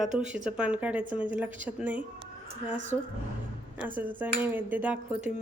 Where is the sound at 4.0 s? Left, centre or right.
Centre.